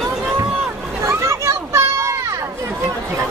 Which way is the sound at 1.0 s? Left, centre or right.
Right.